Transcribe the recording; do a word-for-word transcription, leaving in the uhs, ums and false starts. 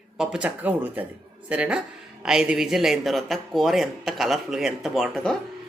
పప్పు చక్కగా ఉడుకుతుంది, సరేనా? ఐదు విజిల్ అయిన తర్వాత కూర ఎంత కలర్ఫుల్గా ఎంత బాగుంటుందో.